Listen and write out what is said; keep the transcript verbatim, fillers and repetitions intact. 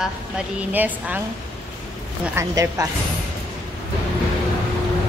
Malinis ang underpass.